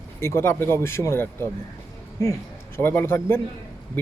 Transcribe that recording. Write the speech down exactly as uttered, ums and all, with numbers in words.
এই কথা আপনাকে অবশ্যই মনে রাখতে হবে। হুম, সবাই ভালো থাকবেন।